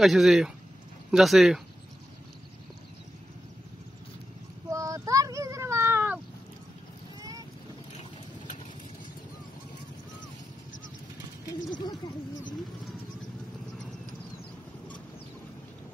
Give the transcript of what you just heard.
এসেছে যাচ্ছে। তোর কি রে বাপ?